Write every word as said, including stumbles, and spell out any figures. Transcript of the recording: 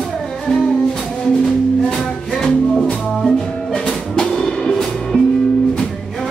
And I can't grow up.